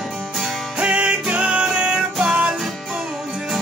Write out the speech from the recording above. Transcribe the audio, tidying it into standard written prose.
Handgun and a bottle of booze.